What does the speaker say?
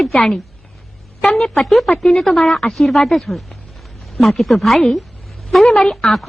જાણી. તમને પતિ પત્નીને તો મારા આશીર્વાદ જ હોય, બાકી તો ભાઈ ભલે મારી આંખો.